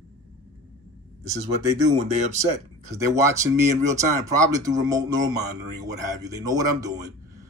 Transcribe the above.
This is what they do when they're upset, because they're watching me in real time, probably through remote neuromonitoring or what have you. They know what I'm doing.